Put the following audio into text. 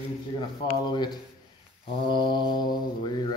You're going to follow it all the way